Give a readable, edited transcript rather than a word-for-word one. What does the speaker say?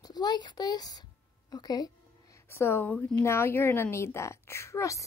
Like this. Okay. So now you're gonna need that. Trust.